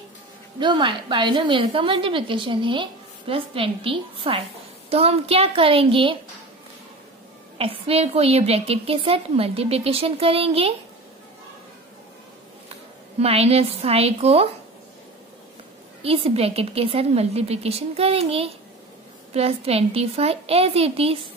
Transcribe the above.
दो बाइनोमियल का मल्टीप्लिकेशन है, प्लस 25। तो हम क्या करेंगे, एक्स स्क्वायर को ये ब्रैकेट के साथ मल्टीप्लिकेशन करेंगे, माइनस 5 को इस ब्रैकेट के साथ मल्टीप्लिकेशन करेंगे, plus 25 as it is.